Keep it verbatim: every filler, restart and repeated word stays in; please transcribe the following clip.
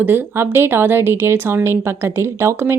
Update Aadhaar details online பக்கத்தில் document.